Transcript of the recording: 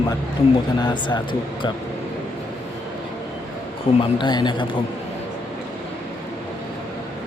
อนุโมทนาสาธุกับ ครูหม่ำได้นะครับผม